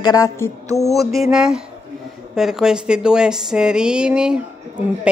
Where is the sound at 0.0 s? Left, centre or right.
Centre.